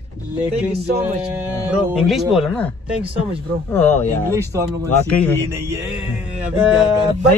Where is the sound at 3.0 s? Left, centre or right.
Right.